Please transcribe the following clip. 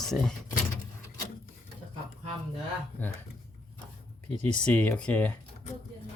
สิ จะขับค่ำเด้อ อ่ะ PTC โอเค เลิกเรียน